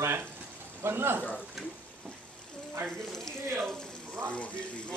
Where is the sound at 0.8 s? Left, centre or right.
Right.